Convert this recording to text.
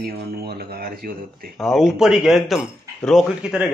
नहीं, वो लगा रही सी। हाँ, ऊपर ही गया एकदम रॉकेट की तरह।